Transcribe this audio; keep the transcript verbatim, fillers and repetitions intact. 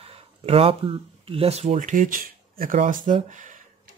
Drop less voltage across the.